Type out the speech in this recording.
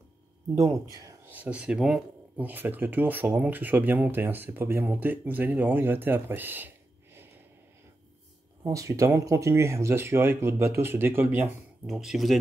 Donc, ça c'est bon, vous refaites le tour, il faut vraiment que ce soit bien monté, hein. Si c'est pas bien monté, vous allez le regretter après. Ensuite, avant de continuer, vous assurez que votre bateau se décolle bien. Donc si vous avez